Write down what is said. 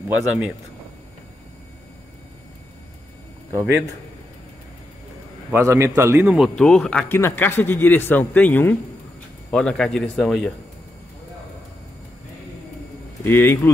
Vazamento. Tá vendo? Vazamento ali no motor. Aqui na caixa de direção tem um. Olha na caixa de direção aí, ó. E inclusive